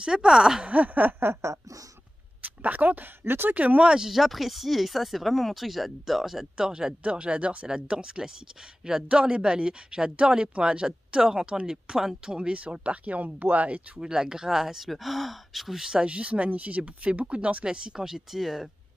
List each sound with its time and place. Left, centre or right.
0.0 s speech: centre
0.7 s a sound: right
2.4 s speech: right
3.3 s speech: right
3.5 s speech: right
3.8 s speech: right
4.1 s speech: centre
6.5 s speech: centre
7.0 s speech: right; by 12.4 s centre
12.4 s speech: right
13.9 s speech: centre
14.9 s speech: centre
15.8 s speech: right
17.6 s speech: centre